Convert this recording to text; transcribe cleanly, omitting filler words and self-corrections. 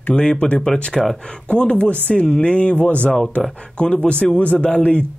Ler e poder praticar. Quando você lê em voz alta, quando você usa da leitura,